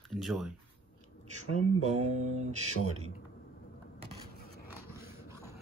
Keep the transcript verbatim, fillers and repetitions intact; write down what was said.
Enjoy. Trombone Shorty.